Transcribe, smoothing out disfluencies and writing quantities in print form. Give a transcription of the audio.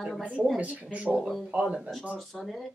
The reformist control of parliament.